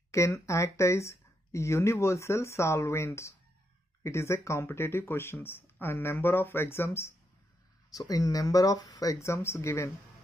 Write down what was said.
Can act as universal solvents. It is a competitive questions and number of exams. So in number of exams given.